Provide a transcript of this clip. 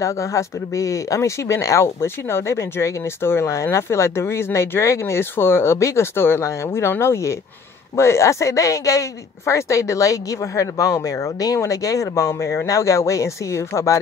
Doggone hospital bed. I mean, she been out, but you know, they been dragging this storyline. And I feel like the reason they dragging is for a bigger storyline. We don't know yet. But I said they ain't gave, first they delayed giving her the bone marrow. Then when they gave her the bone marrow, now we got to wait and see if her body